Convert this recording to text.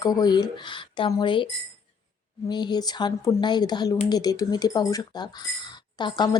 होईल. त्यामुळे मी हे छान पुन्हा एकदा हलवून घेते. तुम्ही ते पाहू शकता. ताकामध्ये.